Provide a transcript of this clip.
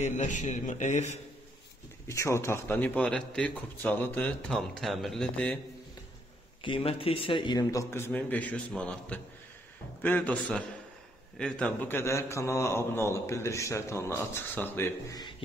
Yerləşir ev iki otaqdan ibarətdir, kupçalıdır, tam təmirlidir. Qiyməti isə 29.500 manatdır. Belə dostlar, evdən bu qədər. Kanala abunə olub, bildirişlər tonunu açıq saxlayıb.